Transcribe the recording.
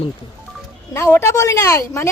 না, ওটা বলি নাই, মানে।